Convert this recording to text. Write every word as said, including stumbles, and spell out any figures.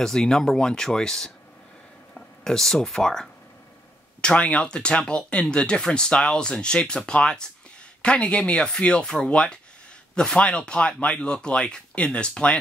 As the number one choice uh, so far. Trying out the Temple in the different styles and shapes of pots kind of gave me a feel for what the final pot might look like in this plant.